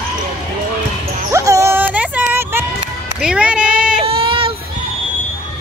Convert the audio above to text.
Uh-oh, that's all right. Be ready.